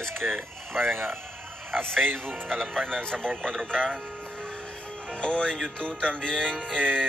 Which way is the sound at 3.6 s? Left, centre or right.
Right.